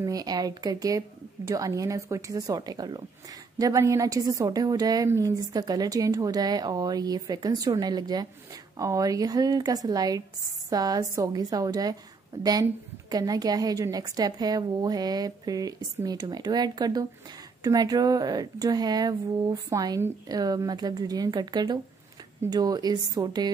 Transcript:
में ऐड करके जो अनियन है उसको अच्छे से सौटे कर लो। जब अनियन अच्छे से सौटे हो जाए, मीन्स इसका कलर चेंज हो जाए और ये फ्रेग्रेंस छोड़ने लग जाए और ये हल्का सा लाइट सा सोगी सा हो जाए, then करना क्या है, जो नेक्स्ट स्टेप है वो है फिर इसमें टोमेटो ऐड कर दो। टोमेटो जो है वो फाइन मतलब जुलियन कट कर लो, जो इस सोटे।